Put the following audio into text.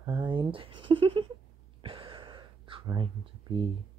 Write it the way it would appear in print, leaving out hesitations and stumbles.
Kind. Trying to be.